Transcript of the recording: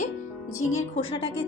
ঝিঙের খোসাটাকে।